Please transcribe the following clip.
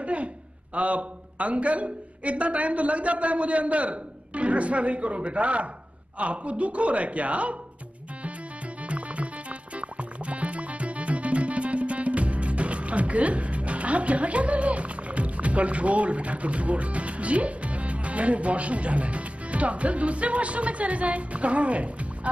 Uncle, इतना time तो लग जाता है मुझे अंदर। ऐसा नहीं करो बेटा। आपको दुख हो रहा है क्या? अंकल, आप यहाँ क्या कर रहे हैं? कंट्रोल बेटा, कंट्रोल। जी? मैंने वॉशरूम जाना है। तो अंकल दूसरे वॉशरूम में चले जाएं। कहाँ है?